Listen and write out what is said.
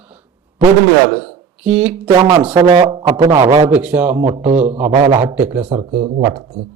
पद मिळालं की त्या माणसाला आपण आभाळापेक्षा मोठं, आभाळाला हात टेकल्यासारखं वाटतं.